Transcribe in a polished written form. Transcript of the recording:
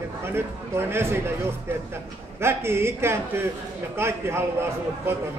Mä nyt toin esille justi, että väki ikääntyy ja kaikki haluaa asua kotona.